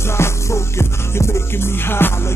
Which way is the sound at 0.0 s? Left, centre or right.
Left.